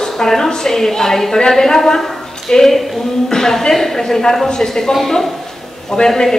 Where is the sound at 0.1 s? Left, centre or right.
Centre.